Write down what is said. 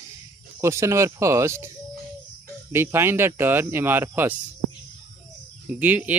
Question number first, define the term amorphous. Give